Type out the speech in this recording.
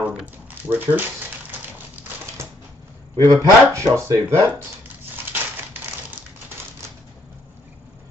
Richards. We have a patch. I'll save that.